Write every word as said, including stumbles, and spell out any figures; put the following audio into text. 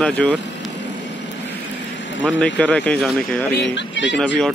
जोर, मन नहीं कर रहा है कहीं जाने का यार यहीं, लेकिन अभी और।